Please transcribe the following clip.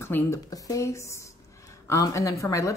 Cleaned up the face. And then for my lips,